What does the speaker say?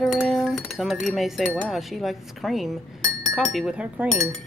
Around. Some of you may say, wow, she likes cream, coffee with her cream.